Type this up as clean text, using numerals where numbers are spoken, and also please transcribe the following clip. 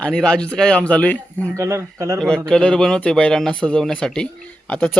आणि राजूचं काय काम चालू आहे? कलर कलर बनवतोय बैलांना सजवण्यासाठी आता.